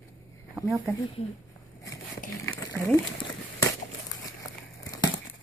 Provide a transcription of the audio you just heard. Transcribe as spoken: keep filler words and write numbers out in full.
Help me open. Ready?